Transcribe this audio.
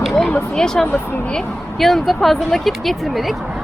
Olmasın, yaşanmasın diye yanımıza fazla nakit getirmedik.